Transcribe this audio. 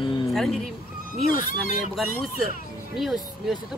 Sekarang jadi Muse namanya, bukan Muse. Muse. Muse itu.